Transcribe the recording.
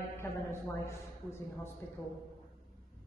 Kavanagh's wife, who's in hospital.